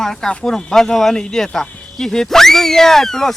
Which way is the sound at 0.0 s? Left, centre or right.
Centre.